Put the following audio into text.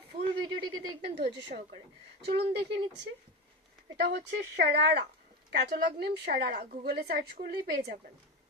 ফুল ভিডিওটিকে দেখবেন ধৈর্য সহকারে। চলুন দেখে নিচ্ছি। এটা হচ্ছে শারারা, ক্যাটালগ নেম শারারা, গুগলে সার্চ করলেই পেয়ে যাবেন।